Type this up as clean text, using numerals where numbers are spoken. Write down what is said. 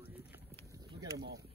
Look at them all.